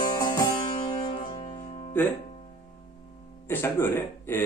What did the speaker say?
Ve eser böyle.